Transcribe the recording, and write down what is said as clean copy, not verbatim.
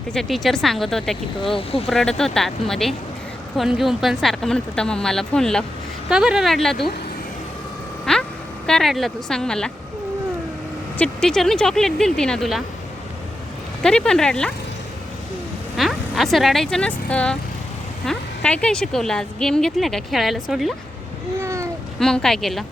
त्याच्या टीचर सांगत होत्या की तो खूप रडत होता आतमध्ये, फोन घेऊन पण सारखं म्हणत होता, मम्माला फोन लाव. का बरं रडला तू? हां, का रडला तू सांग मला. टीचरने चॉकलेट दिली ती ना तुला, तरी पण रडला? हां, असं रडायचं नसतं. हां, काय काय शिकवलं आज? गेम घेतल्या का? खेळायला सोडलं? मग काय केलं?